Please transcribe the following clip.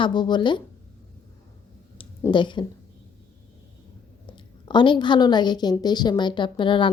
খাবো বলে। দেখেন অনেক ভালো লাগে কিন্তু এই সেমাইটা আপনারা।